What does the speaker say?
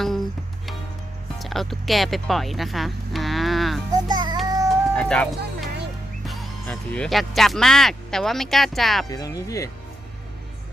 จะเอาตุ๊กแกไปปล่อยนะคะ อ่ะจับ อ่ะถือ อยากจับมาก แต่ว่าไม่กล้าจับ ถือตรงนี้พี่